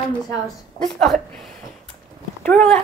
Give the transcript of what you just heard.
This house. This okay. Do we really have